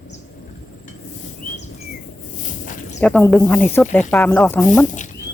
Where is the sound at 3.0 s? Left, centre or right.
Centre.